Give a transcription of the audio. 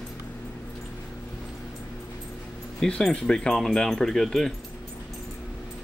He seems to be calming down pretty good too.